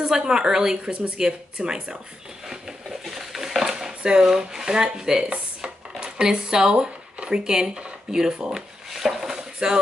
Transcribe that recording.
This is like my early Christmas gift to myself. So I got this, and it's so freaking beautiful. So